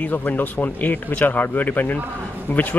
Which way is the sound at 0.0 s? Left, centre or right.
Left.